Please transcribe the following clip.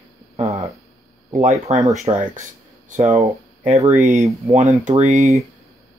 Light primer strikes. So every 1 in 3.